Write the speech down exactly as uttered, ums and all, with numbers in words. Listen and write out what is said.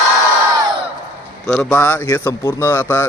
तर बा हे संपूर्ण आता.